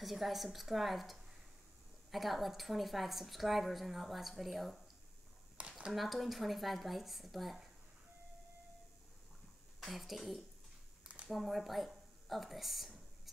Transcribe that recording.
Because you guys subscribed. I got like 25 subscribers in that last video. I'm not doing 25 bites, but I have to eat one more bite of this.